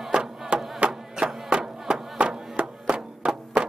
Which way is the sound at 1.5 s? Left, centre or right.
Centre.